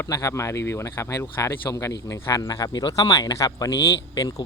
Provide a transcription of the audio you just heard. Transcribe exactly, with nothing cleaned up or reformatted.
นะครับมารีวิวนะครับให้ลูกค้าได้ชมกันอีกหนึ่งคันนะครับมีรถเข้าใหม่นะครับวันนี้เป็นคู